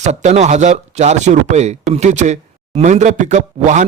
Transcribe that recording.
97,400 रुपये किमतीचे महिंद्रा पिकअप वाहन.